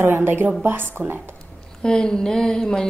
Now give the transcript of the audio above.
Сарояндагиро бас кунед? Не, ман.